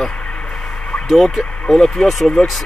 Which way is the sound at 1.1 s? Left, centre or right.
Centre.